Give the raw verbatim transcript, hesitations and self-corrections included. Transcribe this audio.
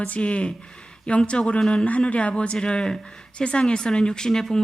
아버지, 영적으로는 하늘의 아버지를, 세상에서는 육신의 부모.